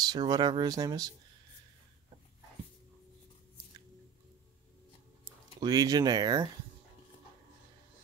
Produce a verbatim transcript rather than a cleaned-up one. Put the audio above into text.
Or whatever his name is. Legionnaire.